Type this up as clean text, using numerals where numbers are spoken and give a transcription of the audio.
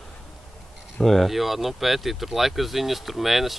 Nu, jā. Jo, nu, pētīt tur laika ziņas, tur mēneša.